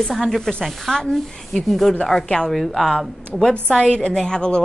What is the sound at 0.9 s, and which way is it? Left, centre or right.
Speech, centre.